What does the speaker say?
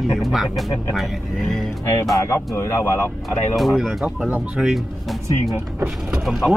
Gì cũng bằng mẹ. Ê, bà gốc người đâu bà Long? Ở đây luôn. Tôi là gốc ở Long Xuyên. Long Xuyên hả? Công.